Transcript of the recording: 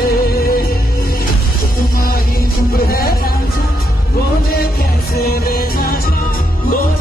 चुप माही चुप है, बोले कैसे।